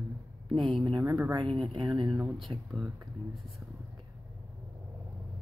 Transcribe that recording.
name, and I remember writing it down in an old checkbook. I mean, this is so long ago.